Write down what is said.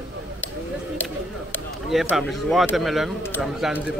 Yeah, fam, this is watermelon from Zanzibar.